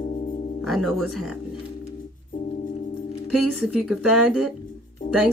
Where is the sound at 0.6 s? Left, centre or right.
Centre.